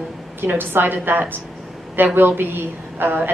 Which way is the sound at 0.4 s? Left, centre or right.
Right.